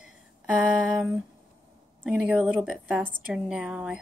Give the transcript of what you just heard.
I'm going to go a little bit faster now, I